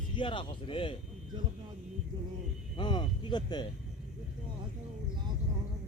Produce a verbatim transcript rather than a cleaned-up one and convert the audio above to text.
সিয়ারা হস রে। হ্যাঁ, কি করতে?